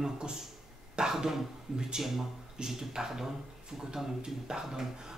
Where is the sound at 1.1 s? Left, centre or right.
Centre.